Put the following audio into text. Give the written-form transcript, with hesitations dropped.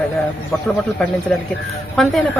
బుట్టలు బుట్టలు పండించడానికి కొంతైనా.